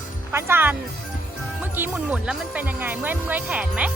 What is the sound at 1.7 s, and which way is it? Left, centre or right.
Speech, centre.